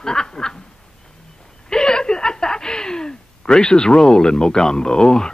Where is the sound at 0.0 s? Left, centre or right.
Left.